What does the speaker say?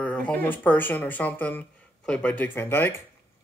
Or homeless person or something, played by Dick Van Dyke.